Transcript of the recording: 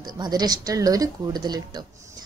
മധുരം ഇഷ്ടമുള്ളവർ കൂടുതലിട്ടോ.